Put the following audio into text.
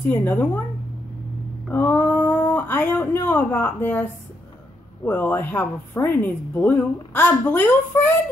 See another one? Oh, I don't know about this. Well, I have a friend. He's blue. A blue friend?